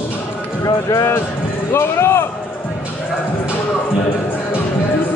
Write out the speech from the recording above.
Go, Andreas. Blow it up!